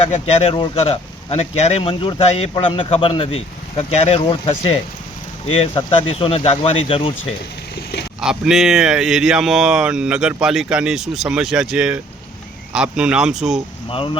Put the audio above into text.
કે ક્યારે રોડ કરે અને ક્યારે મંજૂર થાય એ પણ અમને ખબર નથી કે ક્યારે રોડ થશે. એ સત્તાધીશોને જાગવાની જરૂર છે. આપને એરિયામાં નગરપાલિકાની શું સમસ્યા છે? આપનું નામ શું? મારું